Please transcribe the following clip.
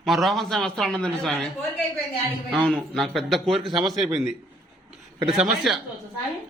మా రోహన్ స్వామి వస్తారు అన్నం తింటు స్వామి. కోరిక అయిపోయింది ఆడికి పోయి. అవును, నాకు పెద్ద కోరిక సమస్య అయిపోయింది, పెద్ద సమస్య. స్వామి.